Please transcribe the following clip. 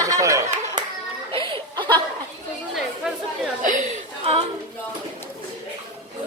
좋아요. 저 손에 칼 섞이면 안 돼.